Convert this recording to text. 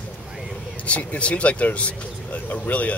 See, it seems like there's a really